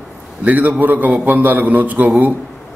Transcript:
లిఖితపూర్వక ఒప్పందాలకు నోచుకోవు.